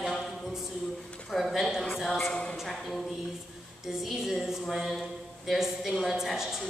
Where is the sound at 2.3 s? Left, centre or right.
Centre.